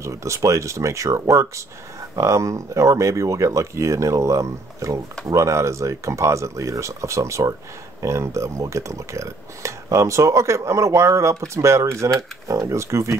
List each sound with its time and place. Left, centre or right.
0.0 s speech: right